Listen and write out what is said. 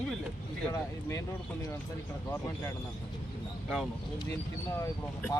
ఇక్కడ main road ఉంది కదా సార్, ఇక్కడ గవర్నమెంట్ ల్యాండ్ ఉంది సార్ కింద. అవును. దీని కింద ఇప్పుడు ఒక.